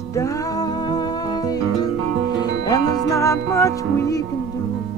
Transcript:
Dying, and there's not much we can do.